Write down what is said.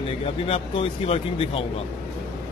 अभी मैं आपको इसकी वर्किंग दिखाऊंगा।